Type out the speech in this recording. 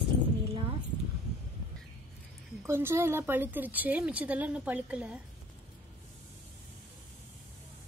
பண்ணிடலாம். கொஞ்சம் எல்லாம் பழுத்துருச்சு, மிச்சதெல்லாம் இன்னும் பழுக்கலை.